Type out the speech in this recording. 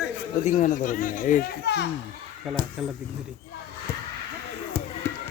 ওদিকে মানে ধরো না, এই কি খেলা খেলা দিক ধরে।